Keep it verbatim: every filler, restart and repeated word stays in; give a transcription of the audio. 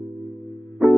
(no speech)